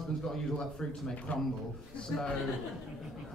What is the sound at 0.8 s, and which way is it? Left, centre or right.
Speech, left.